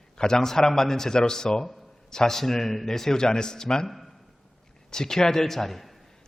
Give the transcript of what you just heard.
가장 사랑받는 제자로서 자신을 내세우지 않았지만 지켜야 될 자리,